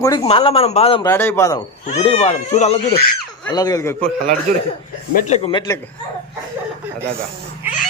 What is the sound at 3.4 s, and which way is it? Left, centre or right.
Speech, centre.